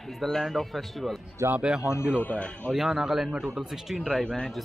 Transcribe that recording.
Is the land of festival, जहाँ पे hornbill होता है। और यहाँ नागालैंड में टोटल 16 ट्राइब हैं।